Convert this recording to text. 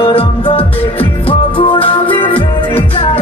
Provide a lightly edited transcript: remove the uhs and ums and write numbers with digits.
ରଙ୍ଗ ଦେଖି ଫଗୁଣ ବି ଫେରିଯାଏ।